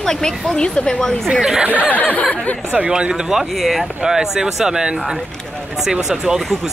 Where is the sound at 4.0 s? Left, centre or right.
Centre.